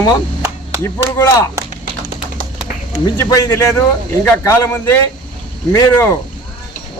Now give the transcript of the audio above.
ఇప్పుడు కూడా మించిపోయింది లేదు, ఇంకా కాలం ఉంది. మీరు.